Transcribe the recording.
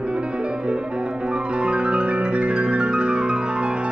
(no speech)